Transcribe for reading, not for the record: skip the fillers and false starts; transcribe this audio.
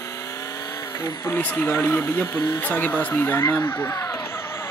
वो पुलिस की गाड़ी है भैया, पुलिस के पास नहीं जाना हमको।